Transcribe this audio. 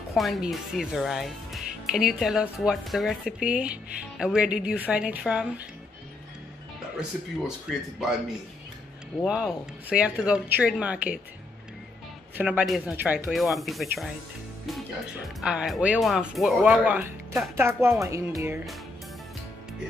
Corned beef Caesar rice. Can you tell us what's the recipe and where did you find it from? That recipe was created by me. Wow. So you have to go trademark it. So nobody has not tried it. You want people to try it? People can try it. Alright, what you want? What talk what want in there?